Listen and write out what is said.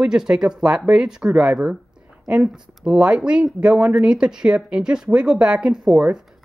We just take a flat-bladed screwdriver and lightly go underneath the chip and just wiggle back and forth.